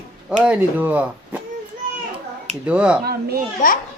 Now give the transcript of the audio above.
ઓય નીધુ, નીધુ. મમ્મી.